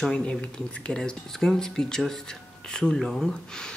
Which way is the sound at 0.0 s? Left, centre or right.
Centre.